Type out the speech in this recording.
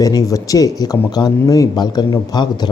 બેની વચ્ચે એક મકાનની બાલ્કનીનો ભાગ.